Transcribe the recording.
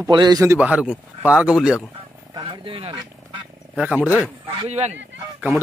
ପଳେଇ ଯାଇଛନ୍ତି ବାହାରକୁ ପାର୍କ ବୁଲିବାକୁ। ଏଟା କାମୁଡ଼ି ଦେବେ। କାମୁଡ଼ି।